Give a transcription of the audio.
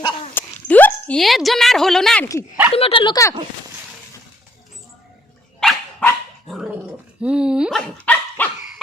দূর, এর জন্য আর হলো না আর কি। তুমি ওটা লোকা। হুম।